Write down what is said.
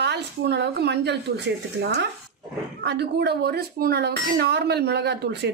1/4 spoon அளவுக்கு மஞ்சள் தூள் சேர்த்துக்கலாம். அது கூட 1 ஸ்பூன் அளவுக்கு நார்மல் மிளகாத்தூள்.